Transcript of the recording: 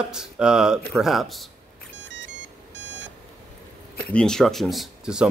Perhaps the instructions to some